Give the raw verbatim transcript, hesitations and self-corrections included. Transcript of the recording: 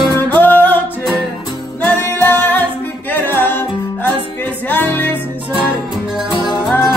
Noche, una de las que quieras, las que sean necesarias.